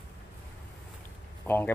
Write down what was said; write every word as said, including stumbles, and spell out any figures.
Còn cái.